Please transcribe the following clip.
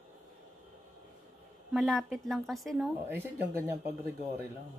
Malapit lang kasi, no? Oh, eh, sadyang ganyan pag Rigore lang.